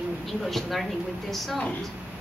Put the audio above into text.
English learning with these songs.